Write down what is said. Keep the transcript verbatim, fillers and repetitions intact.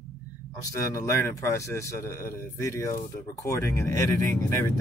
I'm still in the learning process of the, of the video, the recording and editing and everything.